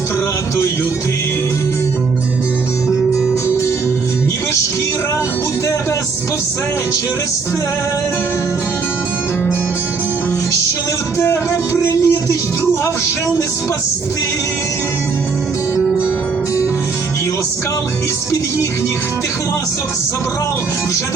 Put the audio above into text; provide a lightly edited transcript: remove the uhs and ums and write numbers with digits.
Втратою ти. Ніби шкіра у тебе сповзе через те, що не в тебе приліт й друга вже не спасти. І оскал із-під їхніх тих масок забрал вже.